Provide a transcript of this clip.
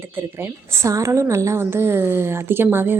எடுத்துருக்கிறேன். சாரலும் நல்லா வந்து அதிகமாகவே.